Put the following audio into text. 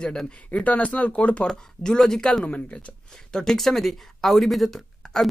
International Code for Zoological Nomenclature। ତ ଠିକ୍ ସେମିତି ଆହୁରି ବି।